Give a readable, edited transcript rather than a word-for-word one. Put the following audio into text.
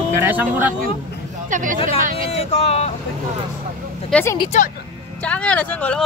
Gak ada asam urat yo. Sampai sudah mangan, Cuk. Ya sing dicuk. Cange lah sing golek.